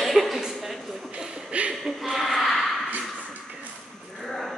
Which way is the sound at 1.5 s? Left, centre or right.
Right.